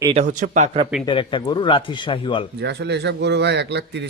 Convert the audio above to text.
এটা হচ্ছে পাকড়া প্রিন্টের একটা গরু, রাথি শাহিওয়াল। যে আসলে এসব গরু ভাই 1,30,000।